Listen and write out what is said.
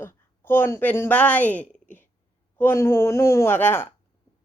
คนเป็นใบ้ คนหูหนวกอ่ะ